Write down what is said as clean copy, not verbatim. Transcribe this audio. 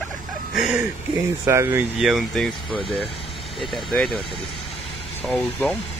Quem sabe um dia eu não tenho esse poder. Você tá doido, motorista? Solzão.